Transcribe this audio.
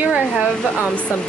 Here I have some